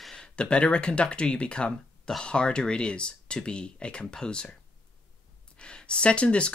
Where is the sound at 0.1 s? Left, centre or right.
Left.